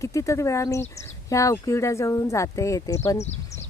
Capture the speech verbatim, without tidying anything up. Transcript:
कितीतरी वेळा मी ह्या उकिरड्याजवळून जाते येते, पण.